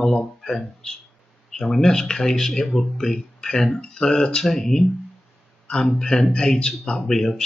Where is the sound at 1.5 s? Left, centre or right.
Centre.